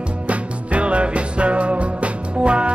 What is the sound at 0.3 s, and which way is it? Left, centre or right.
Music, right.